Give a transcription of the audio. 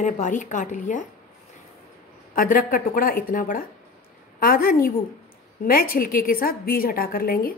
मैंने बारीक काट लिया है। अदरक का टुकड़ा इतना बड़ा, आधा नींबू मैं छिलके के साथ बीज हटाकर लेंगे।